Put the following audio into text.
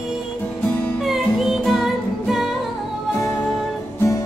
একই গান গাওয়া।